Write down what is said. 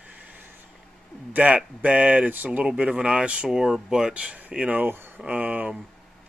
that bad. It's a little bit of an eyesore, but you know,